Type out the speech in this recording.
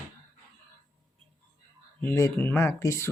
เด่นมากที่สุด